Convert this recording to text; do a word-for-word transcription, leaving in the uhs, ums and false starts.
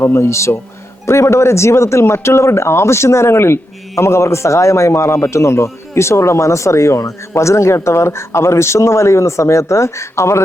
ഈശോ. പ്രിയപ്പെട്ടവരെ, ജീവിതത്തിൽ മറ്റുള്ളവരുടെ ആവശ്യ നേരങ്ങളിൽ നമുക്ക് അവർക്ക് സഹായമായി മാറാൻ പറ്റുന്നുണ്ടോ? ഈശോ അവരുടെ മനസ്സറിയുവാണ്. വചനം കേട്ടവർ അവർ വിശന്നു വലയുന്ന സമയത്ത് അവരുടെ